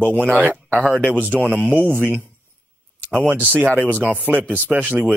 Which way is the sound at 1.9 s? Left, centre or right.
Right.